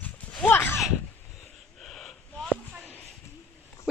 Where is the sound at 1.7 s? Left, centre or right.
Centre.